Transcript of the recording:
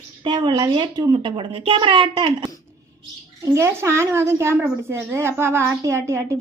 தேவையில்லாதையே 2 முட்டை போடுங்க. கேமரா ஆட்டாண்ட இங்கே ஷானுவாக கேமரா பிடிச்சது. அப்போ அவள் ஆட்டி ஆட்டி ஆட்டி.